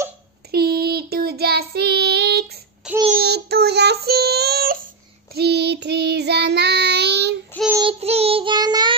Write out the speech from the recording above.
3 2 za 6. 3 2 za 6. 3 3 za 9. 3 3 za 9.